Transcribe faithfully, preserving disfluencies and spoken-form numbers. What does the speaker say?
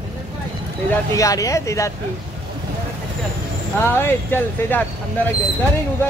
सिद्धार्थ की गाड़ी है, सिद्धार्थ की। हाँ ओए, चल सिद्धार्थ अंदर रख दे। उधर।